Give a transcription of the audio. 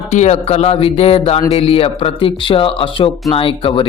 ನಾಟ್ಯ ಕಲಾವಿದೆ ದಾಂಡೇಲಿಯ ಪ್ರತೀಕ್ಷಾ ಅಶೋಕ್ ನಾಯ್ಕ್ ಅವರಿಗೆ.